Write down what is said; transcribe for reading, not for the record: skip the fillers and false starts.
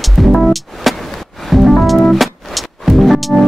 (no speech)